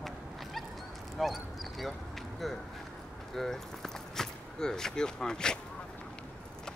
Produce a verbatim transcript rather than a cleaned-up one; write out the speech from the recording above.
No. Heel. Good. Good. Good. Heel punch.